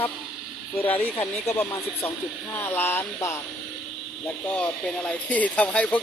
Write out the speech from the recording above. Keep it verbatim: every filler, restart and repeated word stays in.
เฟอร์รารี่คันนี้ก็ประมาณ สิบสองจุดห้า ล้านบาท แล้วก็เป็นอะไรที่ทำให้พวก